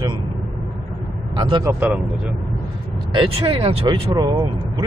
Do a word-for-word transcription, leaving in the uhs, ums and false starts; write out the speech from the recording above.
좀 안타깝다라는 거죠. 애초에 그냥 저희처럼 우리.